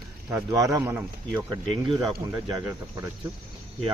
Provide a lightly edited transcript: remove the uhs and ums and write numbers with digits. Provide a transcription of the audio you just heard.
తద్వారా మనం ఈ యొక్క డెంగ్యూ రాకుండా జాగ్రత్త పడవచ్చు. ఈ